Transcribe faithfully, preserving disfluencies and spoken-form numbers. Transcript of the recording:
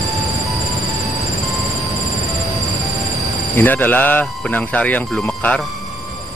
Ini adalah benang sari yang belum mekar.